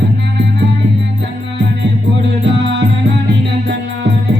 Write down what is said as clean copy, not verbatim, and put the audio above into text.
தன்னானே போடுதானே தன்னானே.